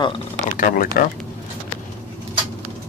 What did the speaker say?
El cable car.